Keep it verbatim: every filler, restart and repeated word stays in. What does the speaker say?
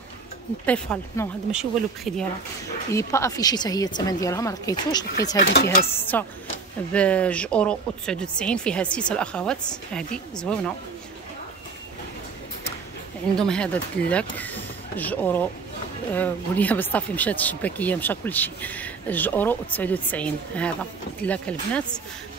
الطيفال non، هذا ماشي هو le prix ديالها، il est pas affiché حتى هي الثمن ديالها ما لقيتوش. لقيت هذه فيها ستة ب جوج اورو وتسعة وتسعين، فيها ستة الأخوات، هذه زوينة. عندهم هذا الدلاك جوج اورو، آه، قوليها بس صافي مشات الشباكيه، مشى كلشي. جوج اورو وتسعة وتسعين هذا الدلاك البنات.